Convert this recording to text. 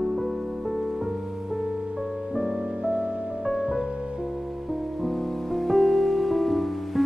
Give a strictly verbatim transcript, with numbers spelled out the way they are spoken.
(no speech)